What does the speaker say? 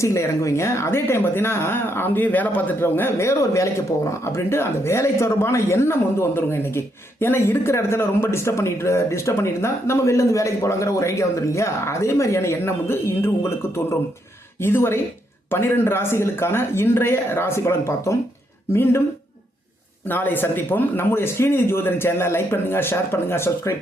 இறங்குவீங்க. அதே டைம் பார்த்தீங்கன்னா அங்கேயே வேலை பார்த்துட்டு வேற ஒரு வேலைக்கு போகலாம் அப்படின்ட்டு அந்த வேலை தொடர்பான எண்ணம் வந்து வந்துருங்க இன்னைக்கு. ஏன்னா இருக்கிற இடத்துல ரொம்ப டிஸ்டர்ப் பண்ணிட்டு இருந்தா நம்ம வெளில இருந்து வேலைக்கு போகலாங்கிற ஒரு ஐடியா வந்துடும் இல்லையா? அதே மாதிரியான எண்ணம் வந்து இன்று உங்களுக்கு தோன்றும். இதுவரை 12 ராசிகளுக்கான இன்றைய ராசி பலன் பார்த்தோம். மீண்டும் நாளை சந்திப்போம். நம்முடைய ஸ்ரீநிதி ஜோதிடன் சேனலை லைக் பண்ணுங்க, ஷேர் பண்ணுங்க, சப்ஸ்கிரைப்.